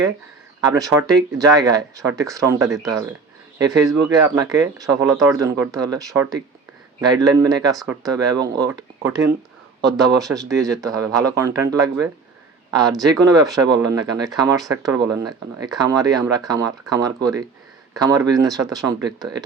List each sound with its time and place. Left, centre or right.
0.9 s speech: centre
10.3 s speech: centre